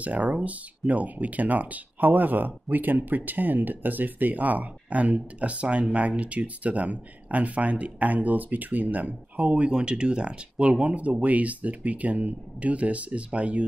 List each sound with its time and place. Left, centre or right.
0.0 s speech: right
9.7 s speech: right